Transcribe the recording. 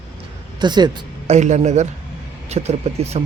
तसेच अहिल्यानगर, छत्रपती.